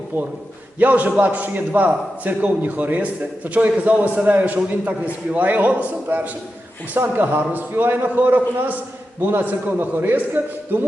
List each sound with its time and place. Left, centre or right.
0.8 s a man's voice: right